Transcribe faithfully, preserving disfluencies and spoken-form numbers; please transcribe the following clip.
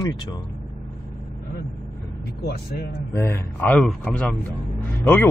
있죠. 나는 믿고 왔어요. 네, 아유, 감사합니다. 여기.